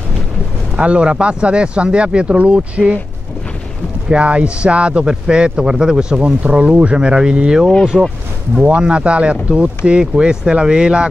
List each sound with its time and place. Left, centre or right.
0.7 s speech: right
4.1 s speech: right
7.9 s speech: centre
8.6 s speech: right